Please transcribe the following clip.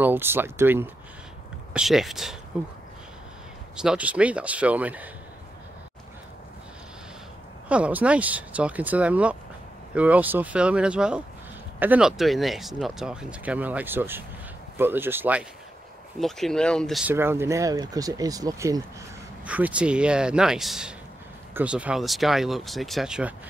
McDonald's like doing a shift. Ooh. It's not just me that's filming. Well, that was nice talking to them lot who were also filming as well. And they're not doing this, they're not talking to camera like such, but they're just like looking round the surrounding area because it is looking pretty nice because of how the sky looks, etc.